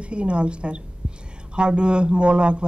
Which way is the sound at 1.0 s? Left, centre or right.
Right.